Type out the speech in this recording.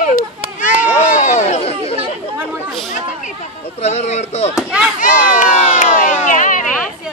One more time. Otra vez, Roberto. I got it.